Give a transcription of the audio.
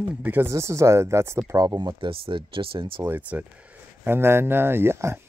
Because this is that's the problem with this, that just insulates it. And then, yeah.